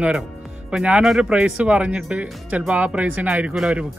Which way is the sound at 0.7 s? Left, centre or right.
Centre.